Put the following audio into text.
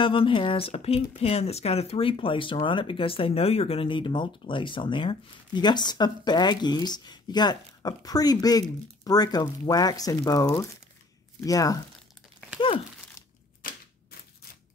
Of them has a pink pen that's got a 3-placer on it because they know you're going to need to multiplace on there. You got some baggies. You got a pretty big brick of wax in both. Yeah. Yeah.